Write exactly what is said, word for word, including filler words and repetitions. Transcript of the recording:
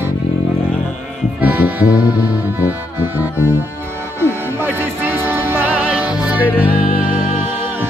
Mas existe uma esperança.